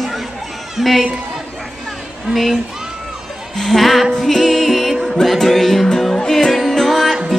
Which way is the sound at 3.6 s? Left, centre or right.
Centre.